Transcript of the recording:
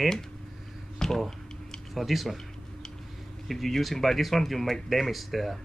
For this one. If you're using by this one, you might damage the